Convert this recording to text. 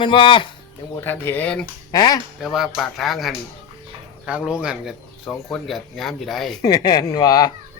แม่นบ่ ยังบ่ทันเห็น ฮะ แต่ว่าปากทางหันทางลงหันกับสองคนกับงามอยู่ได้ แม่นบ่